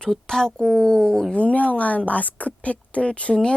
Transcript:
좋다고 유명한 마스크팩들 중에.